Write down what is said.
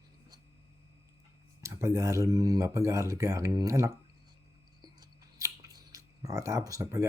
Mapag-aaral ko yung aking anak. Makatapos na pag.